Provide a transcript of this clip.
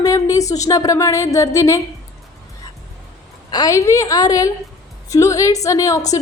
મેમની સૂચના પ્રમાણે દર્દીને આઈવીઆરએલ ફ્લુઇડ્સ અને.